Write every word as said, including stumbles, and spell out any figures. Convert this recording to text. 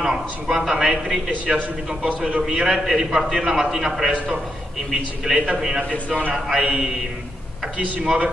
cinquanta metri e si ha subito un posto dove dormire e ripartire la mattina presto in bicicletta, quindi attenzione ai, a chi si muove.